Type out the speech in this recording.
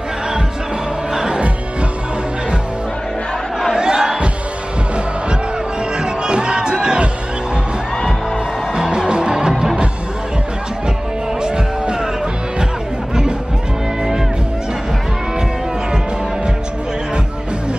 Guys all night. Come on now. They're gonna run out of moonlight tonight. Girl, I bet you thought I lost my mind. Out of the blue. Wonder what got you way out here.